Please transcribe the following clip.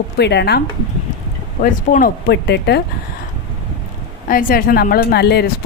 ഉപ്പിടണം. ഒരു സ്പൂൺ ഉപ്പിട്ടിട്ട് അതിന് ശേഷം നമ്മൾ നല്ലൊരു.